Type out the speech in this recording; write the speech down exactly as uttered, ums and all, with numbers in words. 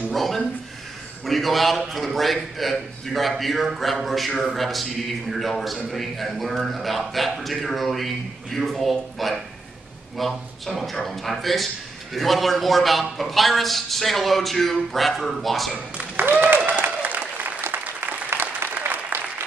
Roman. When you go out for the break, uh, you grab beer, grab a brochure, grab a C D from your Delaware Symphony, and learn about that particularly beautiful but, well, somewhat troubling typeface. If you want to learn more about Papyrus, say hello to Bradford Wasson.